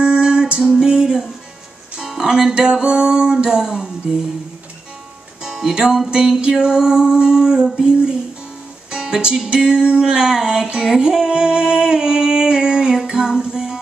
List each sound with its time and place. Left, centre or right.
0.0 s music: centre
5.4 s music: centre